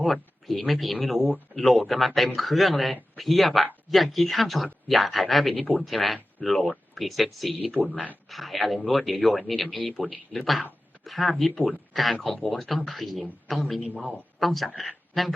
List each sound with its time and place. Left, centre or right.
0.0 s speech: centre
13.8 s a man's voice: right
14.3 s speech: centre